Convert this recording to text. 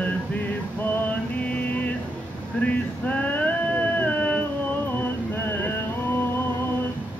Επιφανής Χριστέ ο Θεός.